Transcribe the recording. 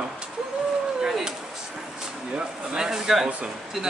Yeah. Hello, mate, how's it going? Awesome.